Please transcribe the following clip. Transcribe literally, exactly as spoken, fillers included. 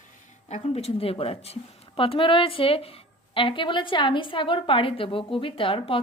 এখন পিছন থেকে করাচ্ছি। প্রথমে রয়েছে একে বলেছে আমি সাগর পাড়ি দেবো কবিতার।